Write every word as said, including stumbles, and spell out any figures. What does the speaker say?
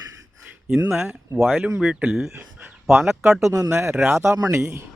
ഇന്ന് വയലും വീട്ടിൽ പാലക്കാട്ടു നിന്ന് രാധാമണി.